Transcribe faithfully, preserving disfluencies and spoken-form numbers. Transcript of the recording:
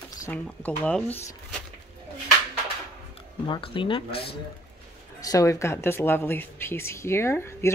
Some gloves. More Kleenex. So we've got this lovely piece here. These